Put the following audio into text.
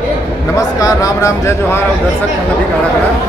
नमस्कार, राम राम, जय जोहार और दर्शक मन ला भी गाड़ा गाड़ा।